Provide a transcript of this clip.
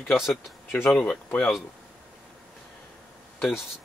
Kilkaset ciężarówek, pojazdów. Ten